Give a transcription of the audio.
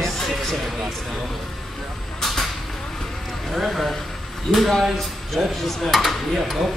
6 athletes now. Remember, you guys judge this match. We have no